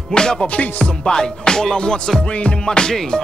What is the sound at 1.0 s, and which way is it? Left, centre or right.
Music, left.